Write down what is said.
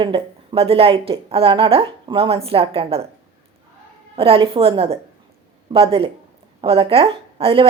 ഉണ്ട് ബദലായിട്ട്. അതാണ് അവിടെ നമ്മൾ മനസ്സിലാക്കേണ്ടത്. ഒരലിഫ് വന്നത് ബദൽ. അപ്പോൾ അതൊക്കെ അതിൽ.